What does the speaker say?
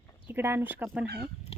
इकडं अनुष्का पण आहे.